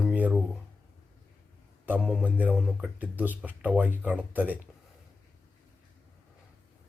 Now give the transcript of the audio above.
ತಮ್ಮ ಮಂದಿರವನ್ನು ಕಟ್ಟಿದ್ದು ಸ್ಪಷ್ಟವಾಗಿ ಕಾಣುತ್ತದೆ.